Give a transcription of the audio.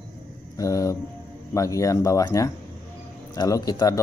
bagian bawahnya. Lalu kita